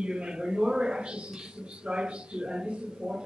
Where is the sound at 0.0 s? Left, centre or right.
Right.